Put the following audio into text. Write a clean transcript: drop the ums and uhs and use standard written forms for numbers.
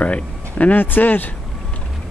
Right, and that's it.